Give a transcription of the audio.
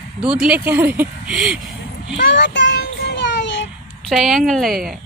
दूध लेके आ रहे। ट्रायंगल है।